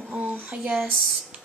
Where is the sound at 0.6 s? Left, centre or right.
Centre.